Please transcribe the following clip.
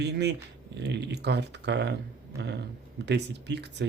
Війни і картка 10 пік — це.